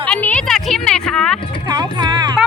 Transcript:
อันนี้จากทีมไหนคะ เขาค่ะ